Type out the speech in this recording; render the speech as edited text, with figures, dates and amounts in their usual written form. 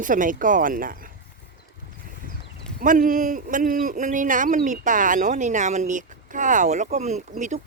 สมัยก่อนน่ะ มันในน้ำมันมีปลาเนาะในนามันมีข้าว แล้วก็มันมีทุก